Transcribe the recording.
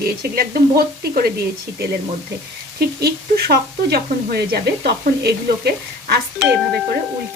দিয়েছি, এগুলো একদম ভর্তি করে দিয়েছি তেলের মধ্যে। ঠিক একটু শক্ত যখন হয়ে যাবে তখন এগুলোকে আস্তে এভাবে করে উল্টে।